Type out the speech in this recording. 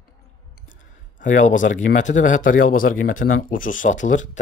Real bazar qiymətidir və hətta real bazar qiymətindən ucuz satılır.